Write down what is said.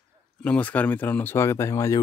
नमस्कार मित्रांनो, स्वागत आहे माझ्या.